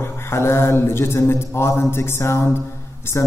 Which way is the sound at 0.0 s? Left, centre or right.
Left.